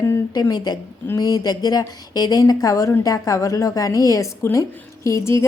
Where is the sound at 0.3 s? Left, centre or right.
Left.